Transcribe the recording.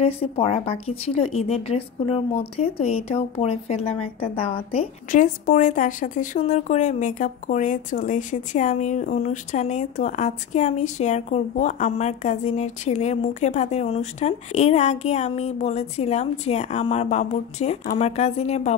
ড্রেসই পরা বাকি ছিল ঈদের ড্রেসগুলোর মধ্যে, তো এটাও পরে ফেললাম একটা দাওয়াতে। ড্রেস পরে তার সাথে সুন্দর করে মেকআপ করে চলে এসেছি আমি অনুষ্ঠানে। তো আজকে আমি শেয়ার করব আমার কাজিনের ছেলের মুখে ভাতের অনুষ্ঠান। এর আগে আমি বলেছিলাম যে আমার বাবুর চেয়ে আমার কাজিনের বাবু।